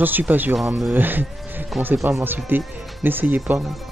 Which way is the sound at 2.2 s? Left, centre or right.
Right.